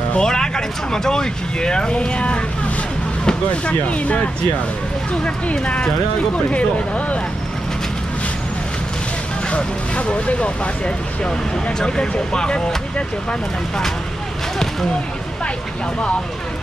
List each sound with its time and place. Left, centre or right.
0.1 s speech: centre
5.2 s speech: left
9.5 s speech: left